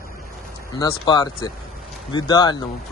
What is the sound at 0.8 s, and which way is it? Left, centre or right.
Speech, centre.